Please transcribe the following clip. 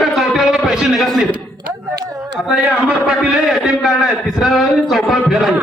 चौथ्या वेळेला पैसे निघत नाहीत. आता हे अमर पाटील हे एटीएम कार्ड आहे, तिसऱ्या वेळेला चौथा फेल आहे.